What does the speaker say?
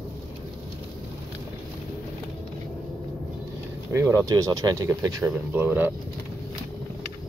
Maybe what I'll do is I'll try and take a picture of it and blow it up.